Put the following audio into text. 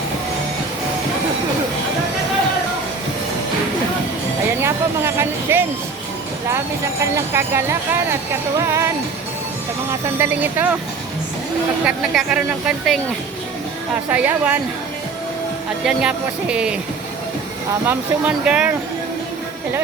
Ayan nga po mga kanitizens, labis ang kanilang kagalakan at katuwaan sa mga sandaling ito. Pagkat nagkakaroon ng konting sayawan. At yan nga po si Ma'am Suman Girl. Hello.